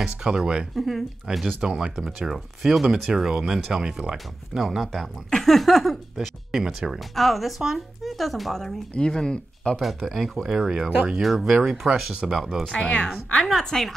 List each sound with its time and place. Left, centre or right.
0.0 s speech: centre
0.7 s speech: centre
1.3 s speech: centre
4.6 s speech: centre
4.8 s speech: centre
6.6 s speech: centre
7.0 s speech: centre
8.9 s speech: centre
9.8 s speech: centre
11.6 s speech: centre
12.0 s speech: centre
12.7 s speech: left
13.5 s speech: centre